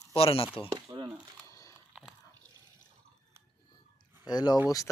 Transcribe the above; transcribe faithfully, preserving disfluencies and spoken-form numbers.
পরে না তো। করে না। এই হলো অবস্থা।